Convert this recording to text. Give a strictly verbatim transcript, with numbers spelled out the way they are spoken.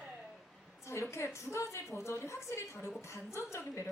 자, 이렇게 두 가지 버전이 확실히 다르고 반전적인 매력.